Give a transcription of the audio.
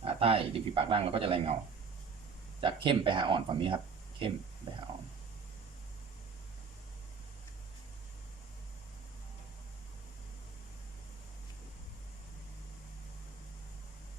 ใต้ริมฝีปากล่างเราก็จะแรงเงา จากเข้มไปหาอ่อนฝั่งนี้ครับ เข้มไปหาอ่อน